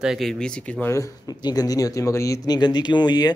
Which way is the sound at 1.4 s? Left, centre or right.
Left.